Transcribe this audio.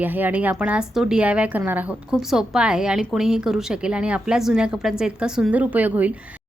आहे आणि आपण आज तो DIY करणार आहोत. खूप सोपा आहे आणि कोणीही करू शकेल आणि आपल्या जुन्या कपड्यांचा इतका सुंदर उपयोग होईल.